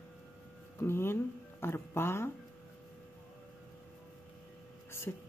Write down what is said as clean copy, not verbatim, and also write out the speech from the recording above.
2 4 6.